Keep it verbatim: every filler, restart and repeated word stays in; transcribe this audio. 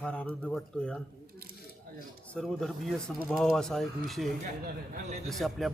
फार आनंद वाटतो. या सर्वधर्मीय समभाव असा एक विषय जसे आपल्या.